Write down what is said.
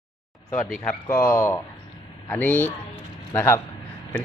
สวัสดีครับก็ อันนี้ นะครับเป็น